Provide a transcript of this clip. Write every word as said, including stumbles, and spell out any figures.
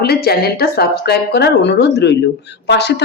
তাহলে চ্যানেলটা সাবস্ক্রাইব করার অনুরোধ রইল। পাশে।